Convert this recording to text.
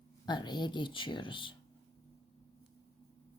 Araya geçiyoruz.